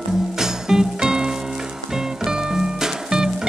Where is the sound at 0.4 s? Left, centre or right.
Centre.